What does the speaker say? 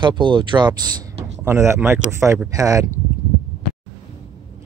Couple of drops onto that microfiber pad.